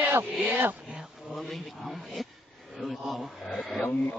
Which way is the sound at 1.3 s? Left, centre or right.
Centre.